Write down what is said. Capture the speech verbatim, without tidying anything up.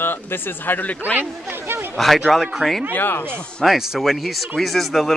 Uh, this is hydraulic crane. A hydraulic crane? Yeah. Nice. So when he squeezes the little